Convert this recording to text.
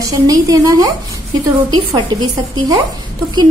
Pressure नहीं देना है, नहीं तो रोटी फट भी सकती है। तो।